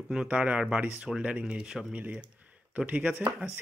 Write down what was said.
শুকনো তার আর বাড়ির সোল্ডারিং এইসব মিলিয়ে। তো ঠিক আছে, আর।